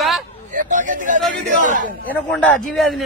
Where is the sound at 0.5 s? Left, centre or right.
Right.